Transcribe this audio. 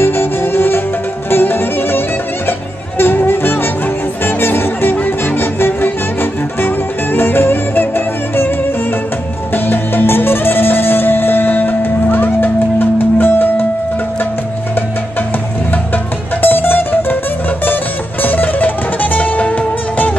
(no speech)